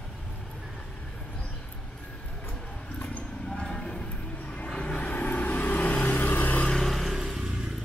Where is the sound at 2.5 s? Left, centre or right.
Left.